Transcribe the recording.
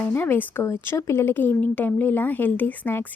అయినా వేసుకోవచ్చు. పిల్లలకి ఈవినింగ్ టైంలో ఇలా హెల్తీ స్నాక్స్.